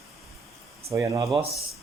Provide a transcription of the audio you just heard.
So yan mga boss.